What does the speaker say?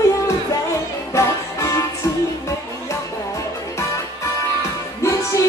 要再等待，一起为你摇摆。年轻。